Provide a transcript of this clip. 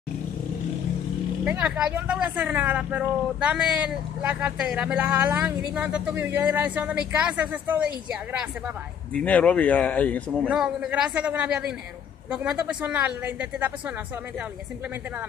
Ven acá, yo no te voy a hacer nada, pero dame la cartera, me la jalan y dime dónde tú vives. Yo la dirección de mi casa, eso es todo y ya. Gracias, bye bye. ¿Dinero había ahí en ese momento? No, gracias a Dios que no había dinero. Documento personal, la identidad personal solamente había, simplemente nada más.